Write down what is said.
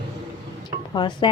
พอแซ่